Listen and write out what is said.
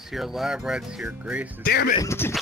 Here, Lab Rat's here, Grace is Damn it!